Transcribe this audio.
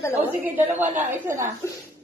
O sige, dalawa na. Isa na.